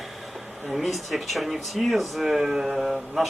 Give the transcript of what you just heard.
Місті, як Чернівці, з нашими.